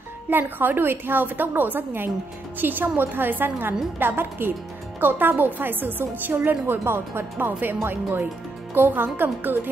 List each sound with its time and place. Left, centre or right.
0.3 s a woman's voice: right